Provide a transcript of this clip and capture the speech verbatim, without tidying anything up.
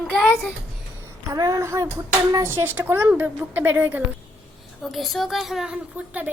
Guys, আমার মনে হয় ভূতটা আমরা চেষ্টা করলাম, ভূতটা বের হয়ে গেল। ওকে, সো গাইস, আমার এখন ভূতটা।